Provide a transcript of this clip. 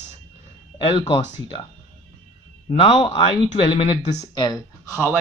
L cos theta. Now I need to eliminate this L. How I